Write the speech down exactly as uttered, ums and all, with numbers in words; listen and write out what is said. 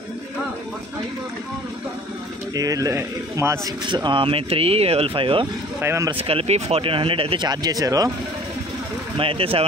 మా సిక్స్, మేము త్రీ, వాళ్ళు five, five members కలిపి ఫోర్టీన్ హండ్రెడ్ అయితే ఛార్జ్ చేశారు. మేమైతే సెవెన్.